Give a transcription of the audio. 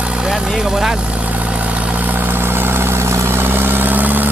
แล่นหนีกับท่าน